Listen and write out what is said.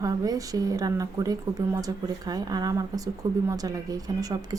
সে রান্না করে খুবই মজা করে খায়, আর আমার কাছে খুবই মজা লাগে। এখানে সব কিছু।